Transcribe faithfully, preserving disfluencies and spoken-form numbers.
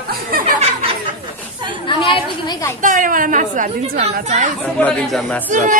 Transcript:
हामी आइपुग्यौँ है गाइस। तपाईँले मलाई मासु भात दिन्छु भन्दा छ है। म दिन्छु मासु भात।